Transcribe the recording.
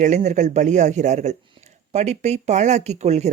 இளைஞர்கள் பலியாகிறார்கள். படிப்பை பாழாக்கிக் கொள்கிறார்கள்.